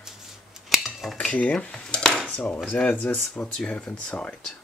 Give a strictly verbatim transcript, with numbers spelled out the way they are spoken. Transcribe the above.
Okay, so that's what you have inside.